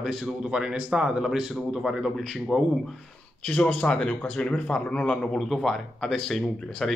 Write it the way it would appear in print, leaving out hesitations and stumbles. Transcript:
L'avresti dovuto fare in estate, l'avresti dovuto fare dopo il 5-1. Ci sono state le occasioni per farlo, non l'hanno voluto fare. Adesso è inutile, sarei